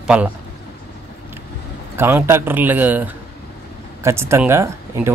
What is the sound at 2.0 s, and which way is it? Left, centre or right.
Speech, centre.